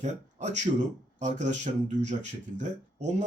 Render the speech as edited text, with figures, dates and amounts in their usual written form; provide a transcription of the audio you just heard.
Açıyorum arkadaşlarım duyacak şekilde. Ondan